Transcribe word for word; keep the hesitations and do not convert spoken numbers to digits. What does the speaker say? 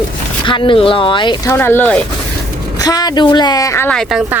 พันหนึ่งร้อยเท่านั้นเลย ค่าดูแลอะไหล่ต่าง